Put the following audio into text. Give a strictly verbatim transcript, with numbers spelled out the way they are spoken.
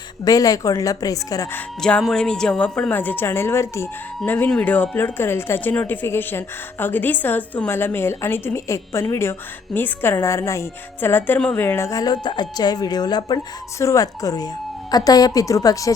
Bell आयकॉनला press करा, ज्यामुळे मी जेव्हा पण माझ्या चॅनेलवरती नवीन व्हिडिओ अपलोड करेल त्याचे नोटिफिकेशन अगदी सहज तुम्हाला मिळेल आणि तुम्ही एक पण व्हिडिओ मिस करणार नाही. चला तर मग वेळ न घालवता आजच्या या व्हिडिओला आपण सुरुवात करूया. आता या पितृपक्षाच्या.